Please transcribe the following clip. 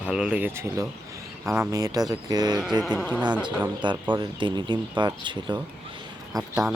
ভালো লেগেছিল। আর আমি এটাকে যেদিন কিনে আনছিলাম তারপরের দিনই ডিম পাড়ছিল। আর টানা।